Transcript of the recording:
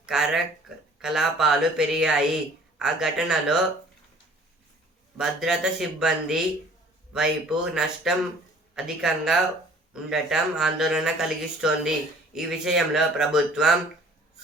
కార్యకలాపాలు పెరిగాయి. ఆ ఘటనలో భద్రతా సిబ్బంది వైపు నష్టం అధికంగా ఉండటం ఆందోళన కలిగిస్తోంది. ఈ విషయంలో ప్రభుత్వం.